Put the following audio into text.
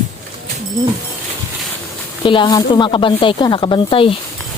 Ayun. Kailangan to makabantay ka, nakabantay.